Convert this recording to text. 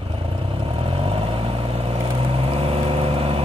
(no speech)